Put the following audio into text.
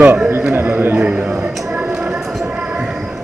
అయ్యయ్యో.